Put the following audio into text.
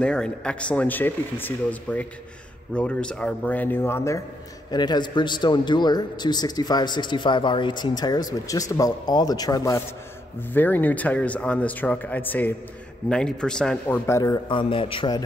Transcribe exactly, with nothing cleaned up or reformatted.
They are in excellent shape. You can see those brake rotors are brand new on there. And it has Bridgestone Dueler two sixty-five sixty-five R eighteen tires with just about all the tread left. Very new tires on this truck. I'd say ninety percent or better on that tread.